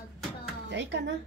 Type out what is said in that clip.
じゃあいいかな。